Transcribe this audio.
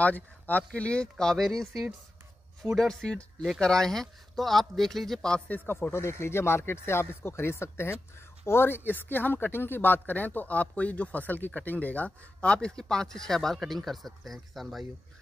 आज आपके लिए कावेरी seeds fodder seeds लेकर आए हैं। तो आप देख लीजिए, पास से इसका फ़ोटो देख लीजिए, मार्केट से आप इसको ख़रीद सकते हैं। और इसके हम कटिंग की बात करें तो आपको ये जो फसल की कटिंग देगा, आप इसकी 5 से 6 बार कटिंग कर सकते हैं किसान भाइयों।